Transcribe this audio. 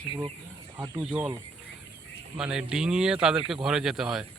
পুরো হাঁটু জল, মানে ডিঙিয়ে তাদেরকে ঘরে যেতে হয়।